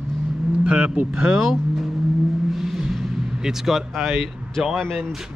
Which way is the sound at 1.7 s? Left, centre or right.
Centre.